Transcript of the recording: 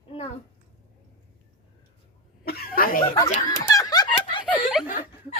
না।